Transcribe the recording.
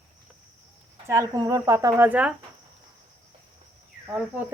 চাল কুমড়োর পাতা ভাজা, অল্প।